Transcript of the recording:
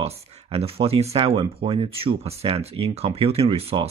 and 47.2% in computing resource.